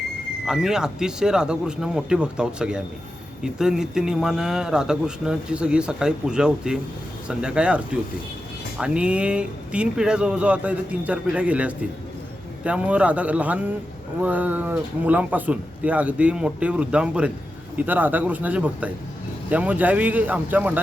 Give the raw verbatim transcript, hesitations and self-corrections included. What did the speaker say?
आम्ही अतिशय राधाकृष्ण मोठे भक्त आहोत सगळे आम्ही. इथं नित्यनियमानं राधाकृष्णाची सगळी सकाळी पूजा होते, संध्याकाळी आरती होते आणि तीन पिढ्या जवळजवळ आता इथं तीन चार पिढ्या गेल्या असतील. त्यामुळं राधा लहान व मुलांपासून ते अगदी मोठे वृद्धांपर्यंत इथं राधाकृष्णाचे भक्त आहेत. त्यामुळे ज्यावेळी आमच्या मंडळात.